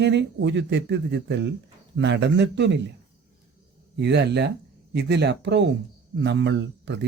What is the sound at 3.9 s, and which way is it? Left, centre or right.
A man's voice, right.